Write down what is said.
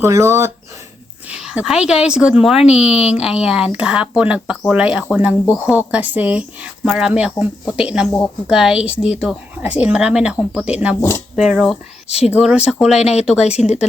Kulot. Hi guys, good morning. Ayan, kahapon nagpakulay ako ng buhok kasi marami akong puti na buhok guys dito. As in, marami na akong puti na buhok. Pero siguro sa kulay na ito guys, hindi.